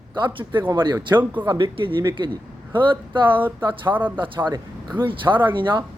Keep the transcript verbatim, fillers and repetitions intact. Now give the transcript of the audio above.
깝죽대고 말이요. 전과가 몇 개니 몇 개니. 헛다 헛다 잘한다 잘해. 그거이 자랑이냐?